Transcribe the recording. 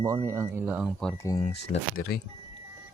Mao ni ang ilaang parking slot diri.